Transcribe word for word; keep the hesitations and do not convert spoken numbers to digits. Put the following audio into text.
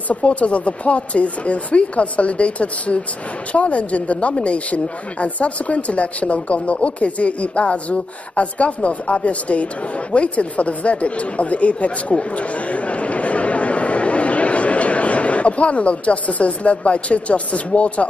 Supporters of the parties in three consolidated suits challenging the nomination and subsequent election of Governor Okezie Ikpeazu as governor of Abia State, waiting for the verdict of the Apex Court. A panel of justices led by Chief Justice Walter